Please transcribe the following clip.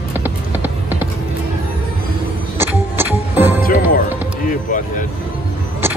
Two more. You butthead.